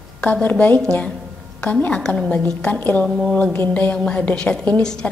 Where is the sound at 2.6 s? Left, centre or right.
Left.